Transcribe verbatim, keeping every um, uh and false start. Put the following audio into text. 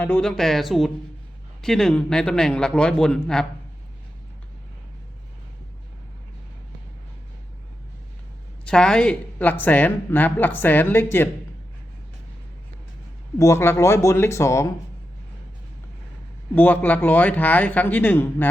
ดูตั้งแต่สูตร ที่หนึ่งในตำแหน่งหลักร้อยบนนะครับ ใช้หลักแสนนะครับหลักแสนเลขเจ็ด บวกหลักร้อยบนเลขสอง บวกหลักร้อยท้ายครั้งที่หนึ่งนะ